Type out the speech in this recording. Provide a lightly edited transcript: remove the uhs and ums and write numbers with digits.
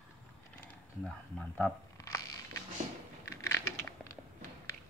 Nah, mantap.